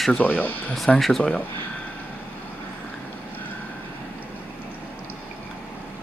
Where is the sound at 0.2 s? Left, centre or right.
Left.